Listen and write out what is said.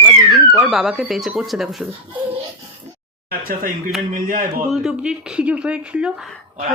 দুদিন পর বাবাকে পেয়েছে, করছে দেখো শুধু। अच्छा सा इंक्रीमेंट मिल जाए बहुत। গুলটুবলির খিদে পেয়েছিল।